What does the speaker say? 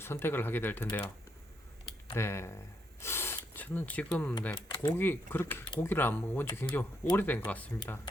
선택을 하게 될 텐데요. 네, 저는 지금 그렇게 고기를 안 먹은 지 굉장히 오래된 것 같습니다.